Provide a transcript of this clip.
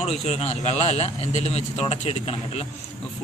ഒഴിച്ചു കൊടുക്കണം, വെള്ളമല്ല, എന്തെങ്കിലും വെച്ച് തുടച്ചെടുക്കണം കേട്ടല്ലോ.